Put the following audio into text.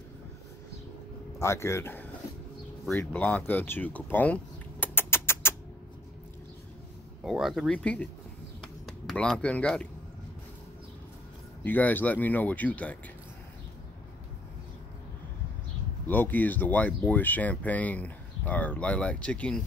I could breed Blanca to Capone, or I could repeat it, Blanca and Gotti. You guys let me know what you think. Loki is the white boy champagne or lilac ticking.